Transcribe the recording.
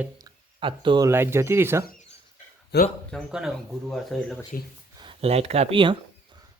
આજ તો લાઇટ જતી રહી છે. જો ચમકે ને, ગુરુવાર છે એટલે પછી લાઇટ કાપી. હા.